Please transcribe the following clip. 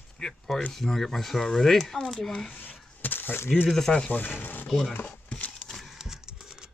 Yep, right, so now I get myself ready. I want to do one. Right, you do the first one. Go on then.